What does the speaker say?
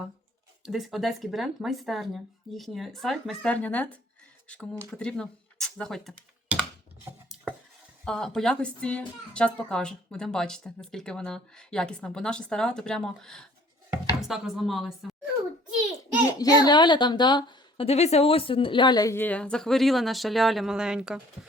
Десь одеський бренд "Майстерня". Їхній сайт майстерня.нет. Кому потрібно, заходьте. А по якості час покаже. Будемо бачити, наскільки вона якісна, бо наша стара то прямо ось так розламалася. Є ляля там, да? А дивися, ось ляля є. Захворіла наша ляля маленька.